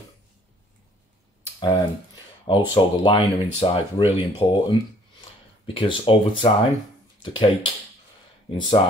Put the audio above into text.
Also, the liner inside is really important because over time, the cake inside